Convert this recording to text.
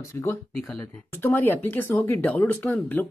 सभी को दिखा लेते हैं। दोस्तों हमारी एप्लीकेशन होगी डाउनलोड, उसके बाद ब्लॉक।